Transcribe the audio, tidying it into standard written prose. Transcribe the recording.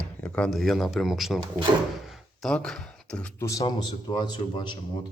яка дає напрямок шнурку. Так, ту саму ситуацію бачимо. От.